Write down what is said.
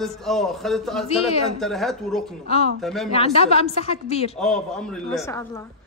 خدت ثلاث انترهات وركنه. تمام. يعني عندها بقى مساحة كبيرة. بأمر الله. ما شاء الله.